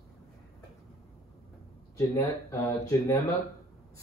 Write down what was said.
Gymnema.